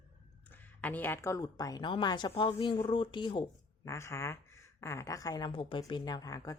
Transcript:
อันนี้แอดก็หลุดไปเนาะมาเฉพาะวิ่งรูดที่ 6 นะคะ ถ้าใครนำ6ไปเป็นแนวทางก็